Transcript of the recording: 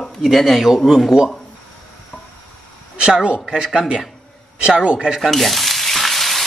一点点油润锅，下肉开始干煸，下肉开始干煸。